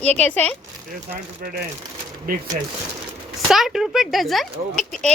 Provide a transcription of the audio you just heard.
ये कैसे है? ये 60 रुपये dozen, big size. 60 रुपये डझन.